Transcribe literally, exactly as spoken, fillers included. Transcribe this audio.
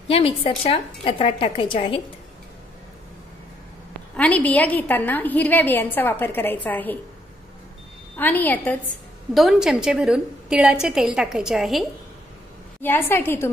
या मिक्सरच्या पत्रात टाकायच्या आहेत आणि बिया घेताना हिरव्या बियांचा वापर करायचा आहे. आणि यातच दोन चमचे भरून तिळाचे तेल टाकायचे आहे. यासाठी तुम्ही.